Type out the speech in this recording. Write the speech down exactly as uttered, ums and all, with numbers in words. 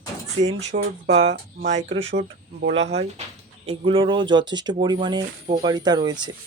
Chain শোট বা মাইক্রোশোট বলা হয়। এগুলোরও যথেষ্ট পরিমাণে উপকারিতা রয়েছে।